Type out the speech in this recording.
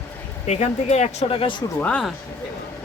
এখান থেকে 100 টাকা শুরু। হ্যাঁ।